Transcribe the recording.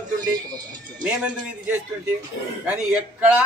మేమెందుకు ఇది చేస్తుంటే కానీ ఎక్కడ.